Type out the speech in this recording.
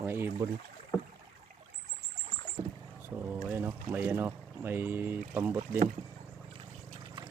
Mga ibon. So ayan o, may pambot din.